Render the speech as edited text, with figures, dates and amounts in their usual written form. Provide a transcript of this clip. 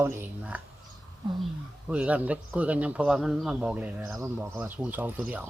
มันเองนะ คุยกันคุยกันยังเพราะว่ามันบอกเลยนะมันบอกว่า02ตัวเดียว